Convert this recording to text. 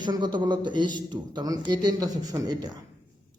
কত বলতো? H2। তার মানে এটা ইন্টারসেকশন এটা।